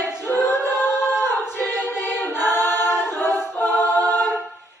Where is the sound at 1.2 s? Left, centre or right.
Left.